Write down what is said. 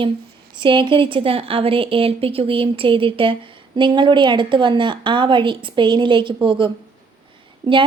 ശേഖരിച്ചത് അവരെ ഏൽപ്പിക്കുകയും ചെയ്തിട്ട് നിങ്ങളുടെ അടുത്ത് വന്ന് ആ വഴി സ്പെയിനിലേക്ക് പോകും. ഞാൻ.